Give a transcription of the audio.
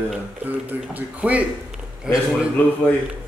To quit. That's when it blew for you?